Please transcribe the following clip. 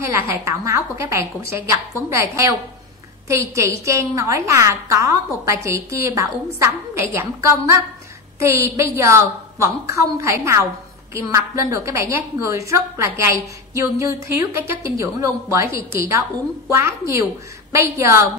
Hay là hệ tạo máu của các bạn cũng sẽ gặp vấn đề theo. Thì chị Trang nói là có một bà chị kia bà uống giấm để giảm cân á, thì bây giờ vẫn không thể nào mập lên được các bạn nhé, người rất là gầy, dường như thiếu cái chất dinh dưỡng luôn, bởi vì chị đó uống quá nhiều. Bây giờ.